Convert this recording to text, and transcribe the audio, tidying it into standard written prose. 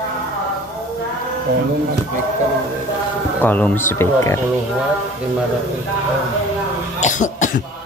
Kolom speaker. Kolom speaker. 20 watt 500 ohm.